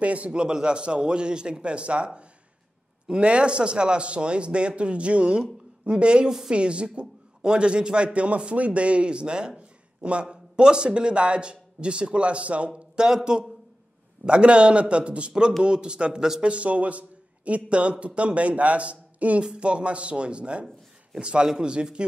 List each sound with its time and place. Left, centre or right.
0.0 s a man's voice: right
0.3 s a man's voice: right
3.1 s a man's voice: right
9.6 s a sound: right
10.2 s speech: right
13.0 s a man's voice: centre; by 19.4 s right
19.4 s a man's voice: right